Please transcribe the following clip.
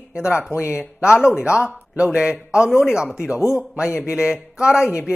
ဟင်္ဒရာထုံးရင်လာလုံနေတာလှုပ်လဲအောင်မျိုးနေကမသိတော့ဘူး။မိုင်ရင်ပြေးလဲကားတိုင်းရင်ပြေး။